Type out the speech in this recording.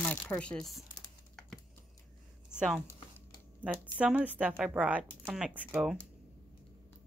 My purses. So that's some of the stuff I brought from Mexico.